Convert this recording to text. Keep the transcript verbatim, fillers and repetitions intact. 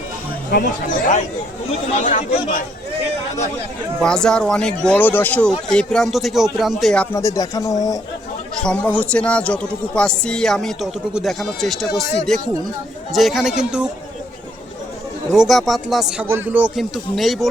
বাজার অনেক বড় দর্শক, এই প্রান্ত থেকে ও প্রান্তে আপনাদের দেখানো সম্ভব হচ্ছে না, যতটুকু পাচ্ছি আমি ততটুকু দেখানোর চেষ্টা করছি। দেখুন যে এখানে কিন্তু রোগা পাতলা ছাগলগুলো কিন্তু নেই।